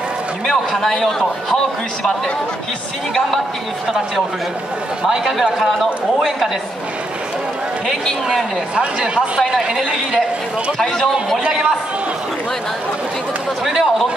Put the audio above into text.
夢を叶えようと歯を食いしばって必死に頑張っている人たちを送る舞神楽からの応援歌です。平均年齢38歳のエネルギーで会場を盛り上げます。それでは踊っ